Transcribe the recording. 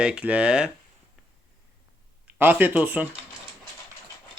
Bekle. Afiyet olsun.